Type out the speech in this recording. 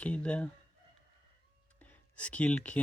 Йде. Скільки.